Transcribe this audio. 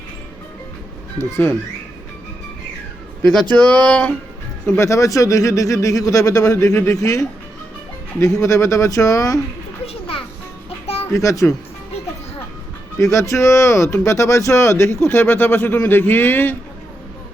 দেখছেন? পিকাচু, তুমি ব্যথা পাচ্ছ? দেখি দেখি দেখি কোথায় ব্যথা পাচ্ছ, দেখি দেখি দেখি কোথায় ব্যথা পাচ্ছ? পিকাচু, পিকাচু, তুমি ব্যথা পাইছো? দেখি কোথায় ব্যথা পাচ্ছ তুমি, দেখি।